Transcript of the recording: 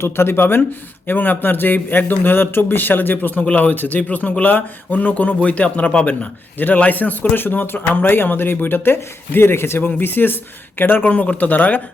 তথ্যাদি পাবেন। এবং আপনার যে একদম 2024 সালে যে প্রশ্নগুলো হয়েছে, যে প্রশ্নগুলো অন্য কোনো বইতে আপনারা পাবেন না, যেটা লাইসেন্স করে শুধুমাত্র আমরাই আমাদের এই বইটাতে দিয়ে রেখেছি এবং বিসিএস ক্যাডার কর্মকর্তা দ্বারা।